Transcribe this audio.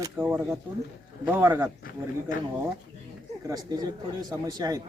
क वर्गातून ब वर्गात वर्गीकरण व्हावं. रस्त्याचे थोडे समस्या आहेत.